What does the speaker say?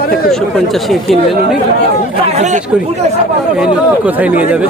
2150-এ কিনলেন উনি। জিজ্ঞেস করি এই লোক কোথায় নিয়ে যাবে।